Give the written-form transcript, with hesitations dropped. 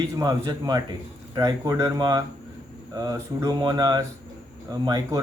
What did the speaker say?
બીજ માવજત માટે ટ્રાઇકોડર્મા, સુડોમોનાસ, માઇકો.